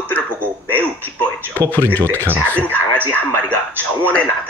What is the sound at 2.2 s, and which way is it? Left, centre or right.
Speech, right.